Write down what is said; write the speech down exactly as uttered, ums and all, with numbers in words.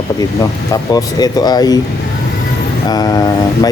Kapatid, no. Tapos ito ay uh, may